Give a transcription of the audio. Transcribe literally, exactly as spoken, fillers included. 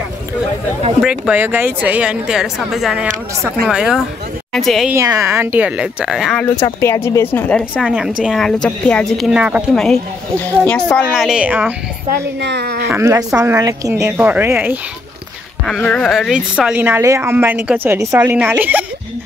Brake भयो guys है, अनि त्यही भएर सबैजना यहाँ उठिसक्नुभयो। यहाँ चाहिँ है यहाँ आन्टीहरूले आलु चप प्याजी बेच्नु हुँदो रहेछ, अनि हामी चाहिँ यहाँ आलु चप प्याजी किन्न आएको थियौँ है। यहाँ सल्नाले हामीलाई सल्नाले किनिदिएको अरे है, हाम्रो रिच सलिनाले, अम्बानीको छोरी सलिनाले।